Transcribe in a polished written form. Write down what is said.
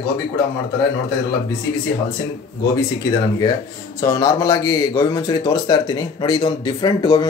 ಗೋಬಿ ಕೂಡ ಮಾಡ್ತಾರೆ. ನೋಡ್ತಾ ಇದ್ರಲ್ಲ, ಬಿಸಿ ಬಿಸಿ ಹಲಸಿನ ಗೋಬಿ ಸಿಕ್ಕಿದೆ ನನಗೆ. ಸೊ ನಾರ್ಮಲ್ ಆಗಿ ಗೋಬಿ ಮಂಚೂರಿ ತೋರಿಸ್ತಾ ಇರ್ತೀನಿ ನೋಡಿ. ಇದೊಂದು ಡಿಫ್ರೆಂಟ್ ಗೋಬಿ.